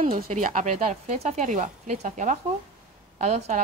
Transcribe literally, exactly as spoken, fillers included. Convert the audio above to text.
Sería apretar flecha hacia arriba, flecha hacia abajo, las dos a la